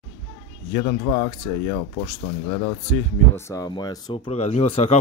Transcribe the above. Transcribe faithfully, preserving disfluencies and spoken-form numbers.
Jedan, dva akcija i evo, poštovani gledaoci, Miloslava, moja supruga. Miloslava, kako